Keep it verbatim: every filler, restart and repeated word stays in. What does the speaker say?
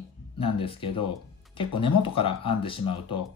なんですけど、結構根元から編んでしまうと。